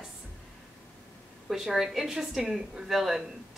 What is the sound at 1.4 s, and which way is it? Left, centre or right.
A woman's voice, centre.